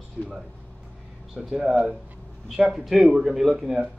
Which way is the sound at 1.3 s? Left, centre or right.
Centre.